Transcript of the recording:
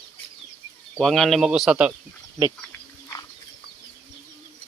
Kuwangan ni mo usa to. Dik.